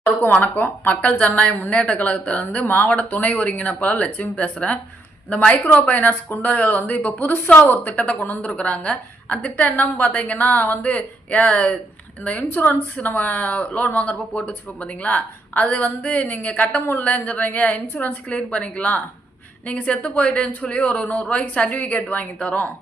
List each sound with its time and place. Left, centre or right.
0.3 s a woman's voice: left
5.9 s a woman's voice: left
18.3 s a woman's voice: centre